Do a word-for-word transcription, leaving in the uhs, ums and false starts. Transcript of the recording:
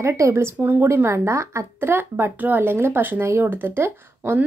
അര ടേബിൾ സ്പൂണും കൂടി വേണ്ട അത്ര ബട്ടറോ അല്ലെങ്കിൽ പശു നെയ്യോ എടുത്തിട്ട് ഒന്ന്.